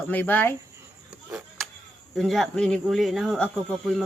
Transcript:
May bay. Unsa minig uli na ho ako pa po'y.